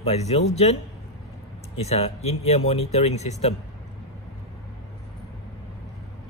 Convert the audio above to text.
By Zildjian. It's a in-ear monitoring system.